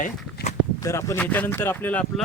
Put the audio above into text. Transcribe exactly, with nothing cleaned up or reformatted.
आहे. तर आपण याच्यानंतर आपल्याला आपलं.